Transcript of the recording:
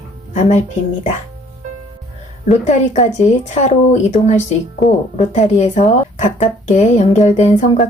아말피입니다. 로타리까지 차로 이동할 수 있고 로타리에서 가깝게 연결된 성곽.